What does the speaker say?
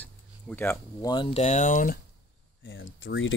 We got one down and three to